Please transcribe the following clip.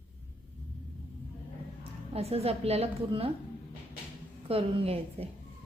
असंच आपल्याला पूर्ण करून घ्यायचं आहे.